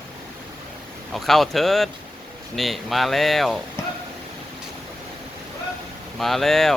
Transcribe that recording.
เอาเข้าเถิด นี่มาแล้ว มาแล้ว